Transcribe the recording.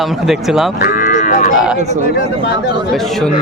আমরা দেখছিলাম বেশ সুন্দর।